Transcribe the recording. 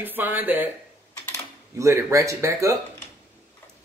You find that, you let it ratchet back up.